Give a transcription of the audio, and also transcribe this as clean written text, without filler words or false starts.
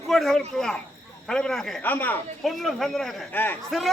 கோடி தலைவராக, ஆமா. பொண்ணு சந்தனாக.